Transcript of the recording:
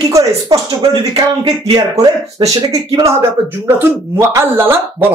কি করে স্পষ্ট করে, যদি কারণকে ক্লিয়ার করে, সেটাকে কি বলা হবে? আপনার জুমলাতুন মুআল্লালা বলা।